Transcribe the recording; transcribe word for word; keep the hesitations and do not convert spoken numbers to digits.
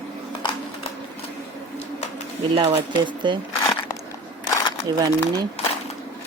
ఇలా వచ్చేస్తే ఇవన్నీ.